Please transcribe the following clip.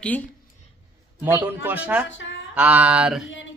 কি মটন কষা আর।